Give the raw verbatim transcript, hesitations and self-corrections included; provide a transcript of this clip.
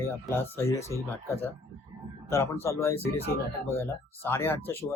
आपला सही रे सही नाटकाचा. तर आपण चाललो आहे सही रे सही नाटक बघायला. साडेआठचा शो.